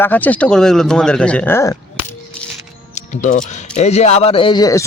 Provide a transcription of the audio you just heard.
রাখার চেষ্টা করবো এগুলো তোমাদের কাছে। হ্যাঁ, তো এই যে আবার এই যে।